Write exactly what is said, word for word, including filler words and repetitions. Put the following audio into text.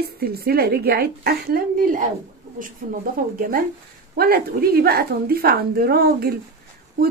السلسلة رجعت أحلى من الأول، وشوفوا النظافة والجمال، ولا تقولي لي بقى تنظيفه عند راجل.